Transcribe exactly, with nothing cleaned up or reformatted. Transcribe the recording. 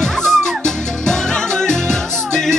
Para mıyız biz?